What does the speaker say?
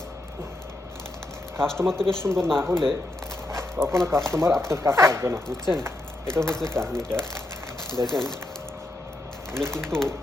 Customer থেকে সুন্দর না হলে কখনো কাস্টমার আপনার কাছে আসবে না, বুঝছেন? এটা হচ্ছে কাহিনীটা। দেখেন, আমি কিন্তু